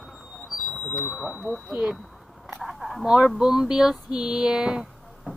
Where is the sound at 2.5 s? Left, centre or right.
Centre.